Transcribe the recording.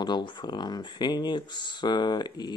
Model from Phoenix.